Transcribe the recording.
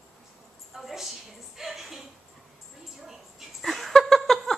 Oh, there she is. What are you doing?